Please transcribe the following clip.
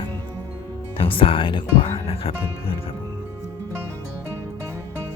ทั้งซ้ายและขวานะครับเพื่อนๆครับผม